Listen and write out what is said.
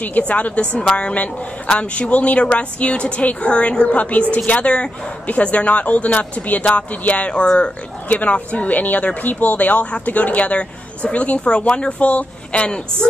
She gets out of this environment. She will need a rescue to take her and her puppies together because they're not old enough to be adopted yet or given off to any other people. They all have to go together. So if you're looking for a wonderful and